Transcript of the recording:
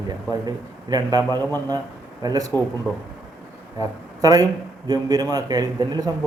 അപ്പോൾ അതിന് രണ്ടാം ഭാഗം വന്നാൽ വല്ല സ്കോപ്പുണ്ടോ? അത്രയും ഗംഭീരമാക്കിയാലും ഇതന്നെ സംഭവം.